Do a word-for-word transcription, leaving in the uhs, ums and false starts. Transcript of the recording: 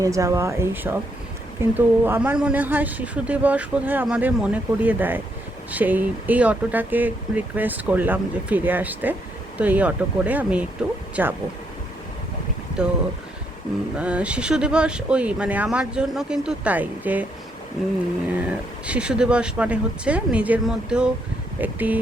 যাওয়া এইসব। কিন্তু আমার মনে হয় শিশু দিবস বোধহয় আমাদের মনে করিয়ে দেয় সেই এই অটোটাকে রিকোয়েস্ট করলাম যে ফিরে আসতে, তো এই অটো করে আমি একটু যাব। তো শিশু দিবস ওই মানে আমার জন্য কিন্তু তাই যে শিশু দিবস মানে হচ্ছে নিজের মধ্যেও একটি।